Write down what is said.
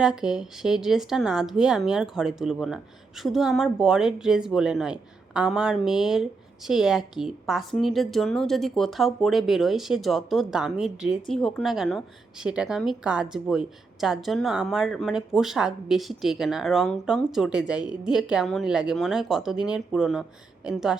রাখে, সেই ড্রেসটা না ধুয়ে আমি আর ঘরে তুলব না। শুধু আমার বরের ড্রেস বলে নয়, আমার মেয়ের সেই একই। 5 মিনিটের জন্যও যদি কোথাও পরে বেরোয়, সে যত দামি ড্রেসই হোক না কেন, সেটাকে আমি কাচবই। যার জন্য আমার মানে পোশাক বেশি টেকে না, রং টং চটে যায়, দিয়ে কেমনই লাগে, মনে হয় কতদিনের পুরনো। কিন্তু।